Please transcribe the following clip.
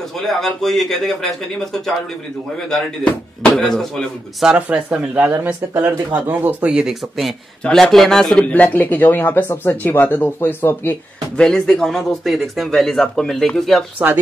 Soul है। अगर कोई ये कहते हैं कि फ्रेश का नहीं है, मैं इसको 4 जोड़ी फ्री दूंगा, मैं गारंटी दे रहा हूँ। फ्रेश का सोल है बिल्कुल, सारा फ्रेश का मिल रहा है। अगर मैं इसका कलर दिखा दूं दोस्तों, ये देख सकते हैं। ब्लैक लेना है सिर्फ ब्लैक लेके जाओ। यहाँ पे सबसे अच्छी बात है दोस्तों इस शॉप की। वेलिज दिखाऊं ना दोस्तों, ये देखते हैं वेलिज आपको मिल रही है, क्योंकि आप शादी